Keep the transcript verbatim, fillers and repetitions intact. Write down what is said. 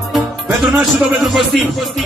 Pentru nașul tău, pentru Costin.